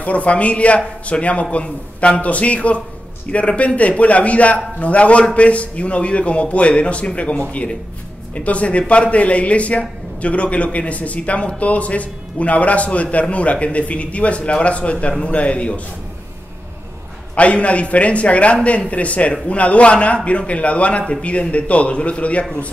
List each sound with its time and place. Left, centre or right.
0.0 s a man's voice: left
8.5 s a man's voice: left
17.4 s a man's voice: left